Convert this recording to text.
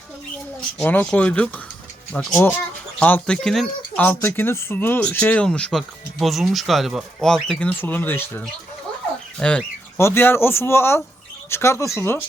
Ona koyduk. Bak o alttakinin suluğu şey olmuş bak, bozulmuş galiba. O alttakinin suluğunu değiştirelim. Evet. O diğer o suluğu al. Çıkart o suluğu.